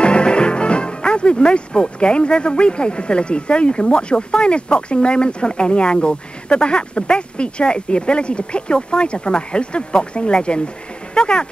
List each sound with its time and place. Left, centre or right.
0.0 s speech: left